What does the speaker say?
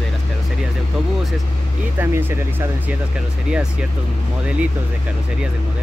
De las carrocerías de autobuses, y también se ha realizado en ciertas carrocerías ciertos modelitos de carrocerías del modelo.